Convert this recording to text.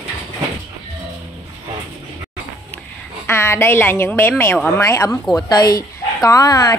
Đây là những bé mèo ở mái ấm của Ti. Có.